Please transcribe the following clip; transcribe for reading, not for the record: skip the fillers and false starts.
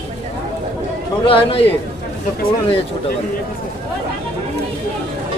छोटा है ना ये, सब तोड़ा नहीं है छोटा वाला।